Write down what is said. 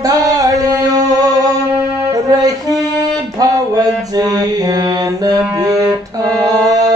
ढालियो रही भवजे न बिठा।